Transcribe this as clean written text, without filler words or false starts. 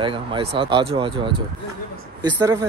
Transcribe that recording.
जाएगा हमारे साथ। आ जाओ आ जाओ आ जाओ, इस तरफ है।